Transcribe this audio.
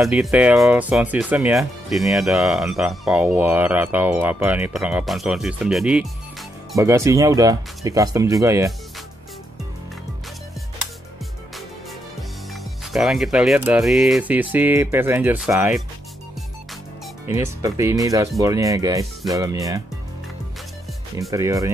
Detail sound system ya. Sini ada entah power atau apa ini perlengkapan sound system. Jadi bagasinya udah di custom juga ya. Sekarang kita lihat dari sisi passenger side. Ini seperti ini dashboardnya ya guys, dalamnya, interiornya.